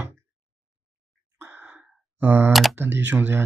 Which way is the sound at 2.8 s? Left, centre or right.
Right.